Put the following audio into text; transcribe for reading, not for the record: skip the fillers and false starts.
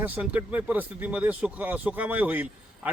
ह्या संकटमय परिस्थितीमध्ये सुखामय होईल. आणि